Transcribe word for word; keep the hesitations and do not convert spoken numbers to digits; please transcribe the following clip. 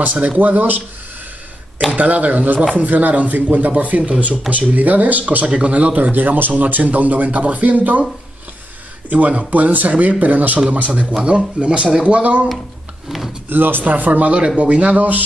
Más adecuados. El taladro nos va a funcionar a un cincuenta por ciento de sus posibilidades, cosa que con el otro llegamos a un ochenta o un noventa por ciento. Y bueno, pueden servir, pero no son lo más adecuado. Lo más adecuado, los transformadores bobinados.